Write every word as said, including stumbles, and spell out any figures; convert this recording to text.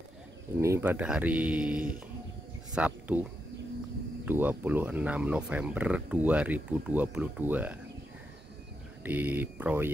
Ini pada hari Sabtu dua puluh enam November dua ribu dua puluh dua di proyek.